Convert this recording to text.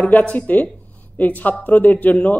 গাছিতে এই ছাত্রদের জন্য।